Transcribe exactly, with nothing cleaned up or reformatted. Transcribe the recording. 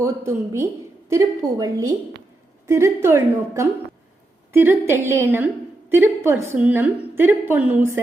கோத்தும்பி, திருப்பூவள்ளி, திருத்தோள்நோக்கம், திருத்தெள்ளேணம், திருப்பொற்சுண்ணம், திருப்பொன்னூசல்.